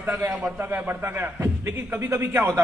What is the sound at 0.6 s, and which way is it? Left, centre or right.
A man's voice, right.